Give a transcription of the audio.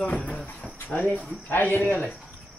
अनि खाइसकेकोलाई।